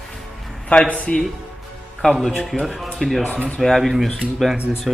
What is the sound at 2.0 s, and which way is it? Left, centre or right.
Speech, centre.